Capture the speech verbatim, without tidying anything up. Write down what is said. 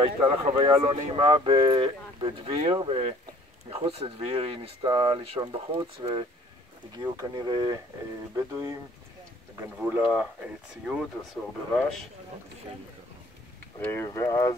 הייתה לה חוויה לא נעימה בדביר, ומחוץ לדביר היא ניסתה לישון בחוץ והגיעו כנראה בדואים, גנבו לה ציוד, עשו הרבה רעש, ואז.